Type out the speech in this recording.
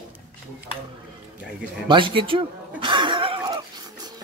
야, 이게 제일 맛있겠죠?